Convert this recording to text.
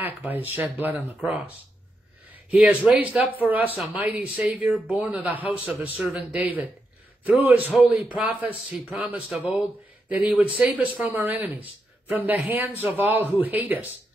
By his shed blood on the cross. He has raised up for us a mighty Savior born of the house of his servant David. Through his holy prophets, he promised of old that he would save us from our enemies, from the hands of all who hate us.